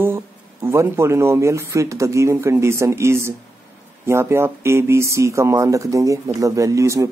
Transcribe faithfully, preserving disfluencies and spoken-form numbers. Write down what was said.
One polynomial fit the given condition is, यहाँ पे आप A B C का मान रख देंगे, मतलब वैल्यू इसमें।